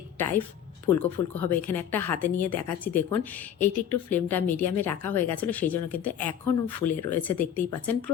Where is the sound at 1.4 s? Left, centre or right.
Centre.